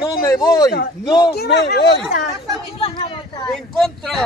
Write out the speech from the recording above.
No me voy, no me voy. En contra.